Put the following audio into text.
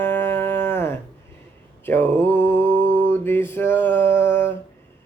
ચૌદિશ.